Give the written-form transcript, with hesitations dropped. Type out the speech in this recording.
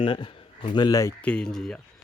തന്നെ ഒന്ന് ലൈക്ക് ചെയ്യുകയും ചെയ്യുക.